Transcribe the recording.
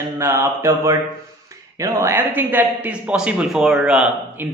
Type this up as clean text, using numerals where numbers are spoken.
Afterward, everything that is possible for in.